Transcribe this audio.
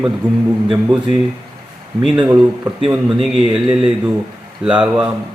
ಮತ್ತು ಗಂಬೂಸಿ ಮೀನುಗಳು ಪ್ರತಿಯೊಂದು ಮನೆಗೆ ಎಲ್ಲೆಲ್ಲಿ ಇದು ಲಾರ್ವಾ.